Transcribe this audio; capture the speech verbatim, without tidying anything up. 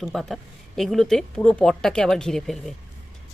পাতা, এগুলোতে পুরো পটটাকে আবার ঘিরে ফেলবে।